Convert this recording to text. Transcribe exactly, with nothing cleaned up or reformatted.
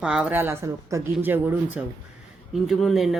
పావురాలు అసలు ఒక్క గింజ కూడా ఉంచవు. ఇంటి ముందు ఎండ.